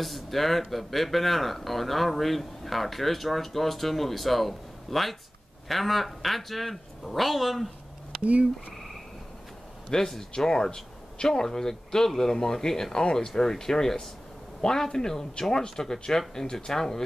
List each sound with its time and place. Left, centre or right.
0.0 s speech: centre
8.2 s speech: right
9.8 s speech: centre